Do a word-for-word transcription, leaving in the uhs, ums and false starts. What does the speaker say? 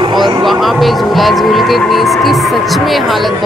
और वहाँ पे झूला झूल के नीस की सच में हालत।